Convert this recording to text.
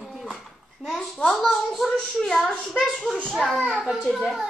Ne? Vallahi 10 kuruş şu ya. Şu 5 kuruş yani. Kaç eder?